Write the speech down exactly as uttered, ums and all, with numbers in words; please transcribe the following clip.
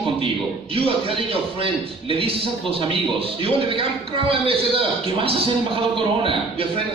Contigo. You are telling your friend, Le dices a tus amigos you want to become crown ambassador. Que vas a ser embajador corona. Your friend.